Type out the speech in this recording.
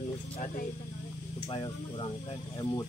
Tadi supaya urang teh emut.